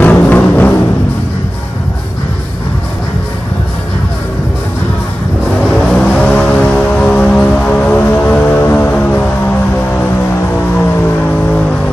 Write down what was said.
(no speech)